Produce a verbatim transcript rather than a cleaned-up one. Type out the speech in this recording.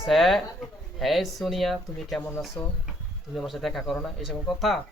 হ্যাঁ সোনিয়া, তুমি কেমন আছো, তুমি আমার সাথে দেখা করো না, এসব কথা।